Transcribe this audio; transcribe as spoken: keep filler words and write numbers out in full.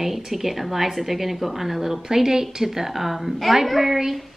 To get Eliza, they're gonna go on a little play date to the um, library.